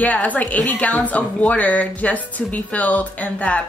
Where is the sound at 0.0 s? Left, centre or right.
Left.